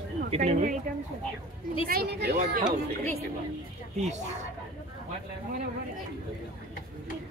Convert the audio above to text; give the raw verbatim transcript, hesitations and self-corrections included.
कितने हुए? तीस।